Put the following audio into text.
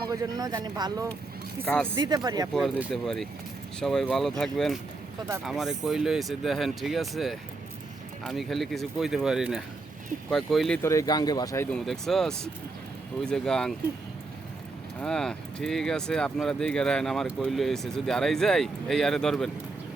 আমাদের জন্য জানি ভালো কিছু কাজ দিতে পারি, উপহার দিতে পারি। সবাই ভালো থাকবেন। খোদা হাফেজ। আমারে কইলে এসে দেখেন, ঠিক আছে, আমি খালি কিছু কইতে পারি না। কয় কইলি তোর এই গাঙ্গে বাসাই দুমু, দেখছস ওই যে গাং। হ্যাঁ ঠিক আছে, আপনারা দেখে রাখেন। আমার কইলে এসে যদি আড়াই যায় এই আরে ধরবেন।